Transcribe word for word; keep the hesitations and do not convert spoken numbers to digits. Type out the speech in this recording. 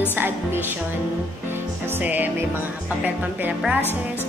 Sa admission, kasi may mga papel pang pinaprocess.